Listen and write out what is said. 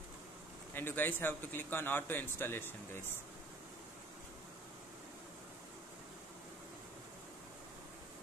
And you guys have to click on auto installation guys.